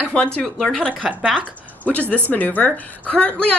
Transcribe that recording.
I want to learn how to cut back, which is this maneuver. Currently,